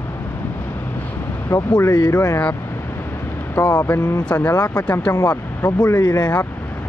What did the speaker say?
ลพบุรีด้วยนะครับ ก็เป็นสัญลักษณ์ประจำจังหวัดลพบุรีเลยครับ